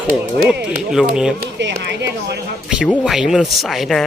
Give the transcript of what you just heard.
โอ้โหลูกนี้ เตะหายแน่นอนนะครับ ผิวไหวมันสายน้